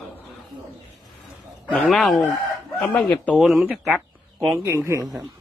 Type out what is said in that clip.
บักนาวกำลังจะโตเนี่ยมันจะกัดกองเก่งๆครับ